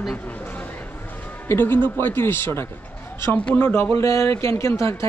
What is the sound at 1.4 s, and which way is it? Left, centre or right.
Speech, left.